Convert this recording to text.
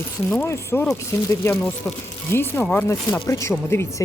Ціною 47,90. Дійсно гарна ціна. Причому, дивіться,